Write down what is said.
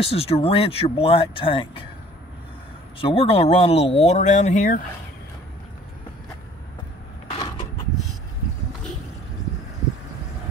This is to rinse your black tank. So we're going to run a little water down here.